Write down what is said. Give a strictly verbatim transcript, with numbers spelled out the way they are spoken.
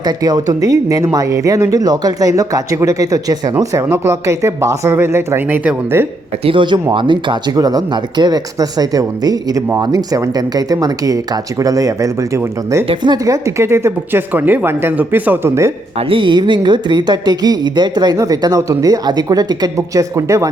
Thirty అవుతుంది. నేను మా ఏరియా నుండి లోకల్ ట్రైన్లో కాచిగూడకి అయితే వచ్చేసాను. సెవెన్ ఓ క్లాక్ అయితే బాసర వెళ్ళే ట్రైన్ అయితే ఉంది. ప్రతిరోజు మార్నింగ్ కాచిగూడలో నర్కేర్ ఎక్స్ప్రెస్ అయితే ఉంది. ఇది మార్నింగ్ సెవెన్ టెన్కి అయితే మనకి కాచిగూడలో అవైలబిలిటీ ఉంటుంది. డెఫినెట్ గా టికెట్ అయితే బుక్ చేసుకోండి, one ten rupees అవుతుంది. మళ్ళీ ఈవినింగ్ త్రీ థర్టీకి ఇదే ట్రైన్ రిటర్న్ అవుతుంది. అది కూడా టికెట్ బుక్ చేసుకుంటే వన్.